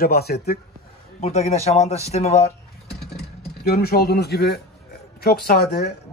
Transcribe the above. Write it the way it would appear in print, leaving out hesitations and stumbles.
Bahsettik. Burada yine şamandıra sistemi var. Görmüş olduğunuz gibi çok sade.